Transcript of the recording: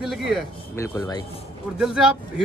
दिल की है। बिल्कुल भाई। और दिल से आप।